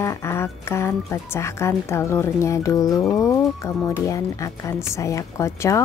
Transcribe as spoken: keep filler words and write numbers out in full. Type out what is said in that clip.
Akan pecahkan telurnya dulu, kemudian akan saya kocok.